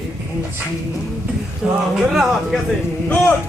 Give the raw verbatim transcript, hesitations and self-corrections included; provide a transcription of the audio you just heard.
ধরে রাখো, ঠিক আছে, গুড।